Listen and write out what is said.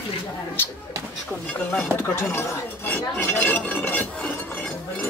इसको निकलना बहुत कठिन हो रहा है।